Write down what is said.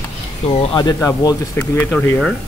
So added a voltage regulator here.